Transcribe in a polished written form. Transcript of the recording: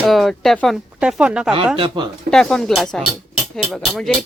टेफॉन, टेफॉन ना काका? टेफॉन. टेफॉन ग्लास आहे. हे बघा, म्हणजे.